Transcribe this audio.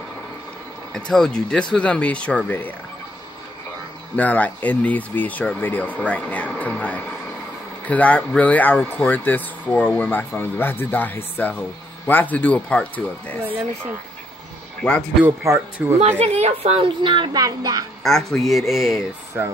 I told you this was gonna be a short video. No, like, it needs to be a short video for right now. Cause I record this for when my phone's about to die, so we'll have to do a part 2 of this. Wait, let me see. We'll have to do a part 2 of this. Your phone's not about to die. Actually, it is, so.